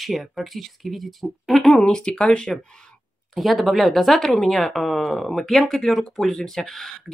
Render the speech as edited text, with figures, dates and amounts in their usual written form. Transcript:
Практически, видите, не стекающая. Я добавляю дозатор, у меня мы пенкой для рук пользуемся.